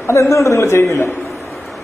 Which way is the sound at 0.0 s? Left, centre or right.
Left.